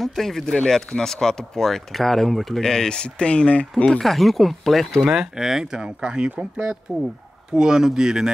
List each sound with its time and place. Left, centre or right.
0.0 s speech: centre; by 3.6 s left
4.0 s speech: centre
5.0 s speech: centre